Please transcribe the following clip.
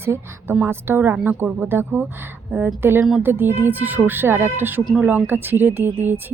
তো মাছটাও রান্না করব। দেখো তেলের মধ্যে দিয়ে দিয়েছি সর্ষে আর একটা শুকনো লঙ্কা ছিঁড়ে দিয়ে দিয়েছি।